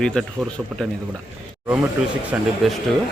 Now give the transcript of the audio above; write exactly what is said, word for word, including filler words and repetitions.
Three thirty four super ten ఇది కూడా. రోమి two six అండి బెస్ట్.